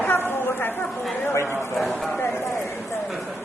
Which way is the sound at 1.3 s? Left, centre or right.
Left.